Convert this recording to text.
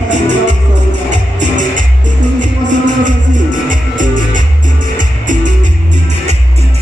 Esto dice más o menos así.